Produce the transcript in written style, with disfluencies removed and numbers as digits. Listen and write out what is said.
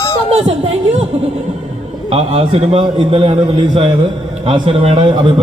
സന്തോഷം, thank you. ആ cinema ഇന്നലെയാണ് റിലീസായത്. ആ സിനിമയുടെ അഭിപ്രായം.